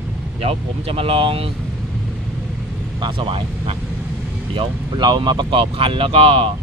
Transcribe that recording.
เดี๋ยวผมจะมาลอง ปลาสวายนะ เดี๋ยวเรามาประกอบคันแล้วก็